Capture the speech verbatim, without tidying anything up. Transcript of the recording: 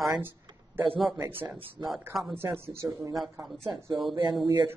Does not make sense. Not common sense, it's certainly not common sense. So then we are